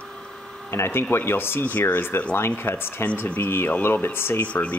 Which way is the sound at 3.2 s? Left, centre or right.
Left.